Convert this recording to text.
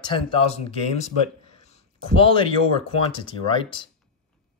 10,000 games, but quality over quantity, right?